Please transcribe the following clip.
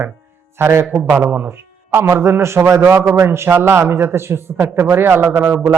স্যারে খুব ভালো মানুষ। আমার জন্য সবাই দোয়া করবেন ইনশাআল্লাহ, আমি যাতে সুস্থ থাকতে পারি। আল্লাহ তাআলা রব্বুল।